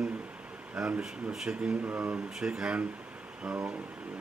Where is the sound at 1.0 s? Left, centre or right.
Centre.